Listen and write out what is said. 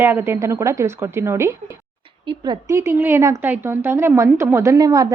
ಆಗುತ್ತೆ ಅಂತಲೂ ಕೂಡ ತಿಳಿಸ್ಕೊಡ್ತೀನಿ ನೋಡಿ. ಈ ಪ್ರತಿ ತಿಂಗಳು ಏನಾಗ್ತಾ ಇತ್ತು ಅಂತಂದರೆ ಮಂತ್ ಮೊದಲನೇ ವಾರದಲ್ಲಿ.